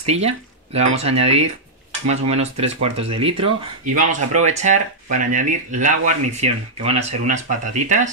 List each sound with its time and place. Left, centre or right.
0.0 s speech: centre